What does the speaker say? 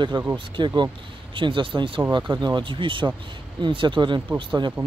Krakowskiego, księdza Stanisława kardynała Dziwisza, inicjatorem powstania.